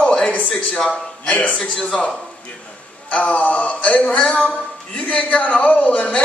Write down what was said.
Old, 86, y'all. Yeah. 86 years old. Abraham, you getting kind of old, and